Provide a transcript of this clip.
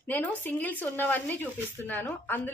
నేను సింగిల్స్ ఉన్నవన్నీ చూపిస్తున్నాను. అందులో.